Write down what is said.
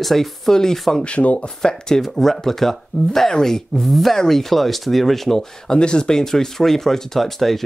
It's a fully functional, effective replica, very, very close to the original. And this has been through 3 prototype stages.